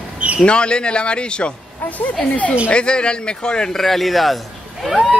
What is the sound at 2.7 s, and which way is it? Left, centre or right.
A man's voice, left.